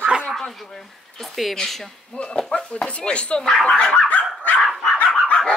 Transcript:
Мы опаздываем. Успеем еще. До 7 часов мы опоздаем.